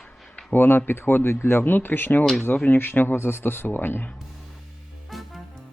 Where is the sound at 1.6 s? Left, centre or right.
Left.